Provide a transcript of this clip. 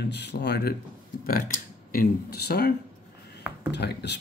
And slide it back into so. Take the